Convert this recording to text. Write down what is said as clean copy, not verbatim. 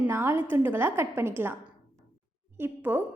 4 துண்டுகளாக கட் பண்ணிக்கலாம். இப்போது